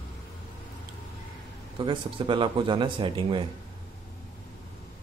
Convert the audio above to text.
तो गाइस सबसे पहले आपको जाना है सेटिंग में।